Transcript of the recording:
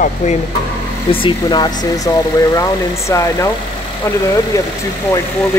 How clean this Equinox is all the way around, inside and out. Under the hood, we have a 2.4